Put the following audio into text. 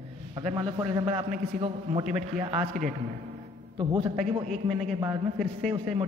अगर मान लो for example आपने किसी को मोटिवेट किया आज की डेट में, तो हो सकता है कि वो एक महीने के बाद में फिर से उसे।